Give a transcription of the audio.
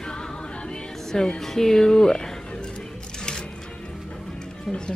So cute. Those are